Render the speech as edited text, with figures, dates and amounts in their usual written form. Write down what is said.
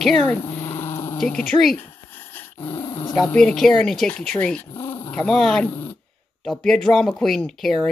Karen, take your treat. Stop being a Karen and take your treat. Come on. Don't be a drama queen, Karen.